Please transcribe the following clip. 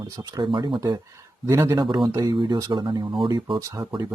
Subscribe ಮಾಡಿ ಮತ್ತು ದಿನ ದಿನ ಬರುವಂಥ ಈ ವಿಡಿಯೋಸ್ಗಳನ್ನು ನೀವು ನೋಡಿ ಪ್ರೋತ್ಸಾಹ ಕೊಡಿ.